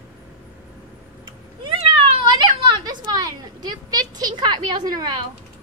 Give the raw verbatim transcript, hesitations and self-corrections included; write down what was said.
No, I didn't want this one. Do fifteen cartwheels in a row.